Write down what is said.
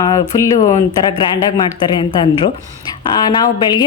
Full ಒಂಥರ ಗ್ರ್ಯಾಂಡಾಗಿ ಮಾಡ್ತಾರೆ ಅಂತ ಅಂದರು. ನಾವು ಬೆಳಗ್ಗೆ.